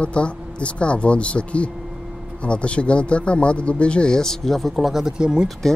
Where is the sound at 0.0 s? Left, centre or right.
Left; by 5.0 s centre.